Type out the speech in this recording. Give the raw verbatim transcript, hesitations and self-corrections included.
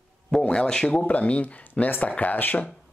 Bom, ela chegou para mim nesta caixa.